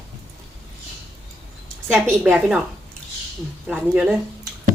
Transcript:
แซ่บไปอีกแบบพี่น้อง ราดเยอะๆเลย